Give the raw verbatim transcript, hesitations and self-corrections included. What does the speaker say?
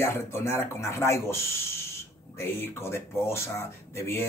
Retornara con arraigos de hijo, de esposa, de viejo.